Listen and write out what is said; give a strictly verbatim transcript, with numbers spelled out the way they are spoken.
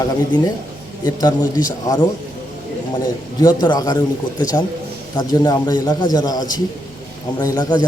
আগামী দিনে ইফতার মজলিস আরও মানে বৃহত্তর আকারে উনি করতে চান। তার জন্য আমরা এলাকা যারা আছি, আমরা এলাকা যারা।